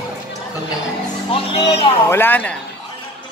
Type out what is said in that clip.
Oh, wala na.